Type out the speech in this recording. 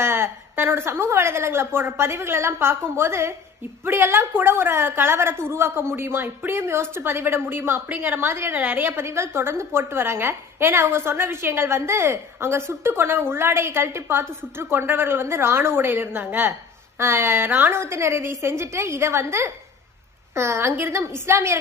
தன்னோட சமூக வலைதளங்களை போடுற பதிவுகள் எல்லாம் பார்க்கும்போது இப்படியெல்லாம் கூட ஒரு கலவரத்தை உருவாக்க முடியுமா, இப்படியும் யோசிச்சு பதிவிட முடியுமா அப்படிங்கிற மாதிரியான நிறைய பதிவுகள் தொடர்ந்து போட்டு வராங்க. ஏன்னா அவங்க சொன்ன விஷயங்கள் வந்து அவங்க சுட்டு கொண்டவங்க உள்ளாடையை கழட்டி பார்த்து சுற்று கொன்றவர்கள் வந்து ராணுவ உடையில இருந்தாங்க. ராணுவத்தினர் இதை செஞ்சுட்டு இதை வந்து அங்கிருந்த இஸ்லாமியர்கள்.